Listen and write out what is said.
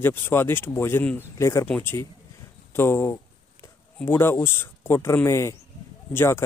जब स्वादिष्ट भोजन लेकर पहुंची तो बूढ़ा उस कोटर में जाकर।